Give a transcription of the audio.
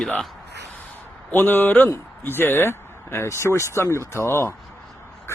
오늘은 이제 10월 13일부터.